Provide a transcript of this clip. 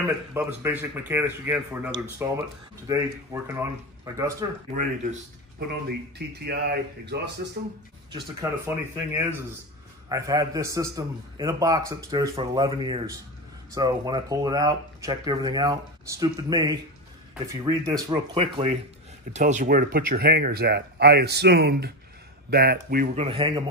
I'm at Bubba's Basic Mechanics again for another installment. Today, working on my Duster. I'm ready to put on the TTI exhaust system. Just a kind of funny thing is I've had this system in a box upstairs for 11 years. So when I pulled it out, checked everything out, stupid me, if you read this real quickly, it tells you where to put your hangers at. I assumed that we were going to hang them